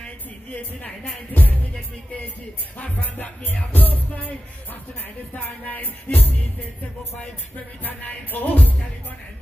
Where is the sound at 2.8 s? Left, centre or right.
Left.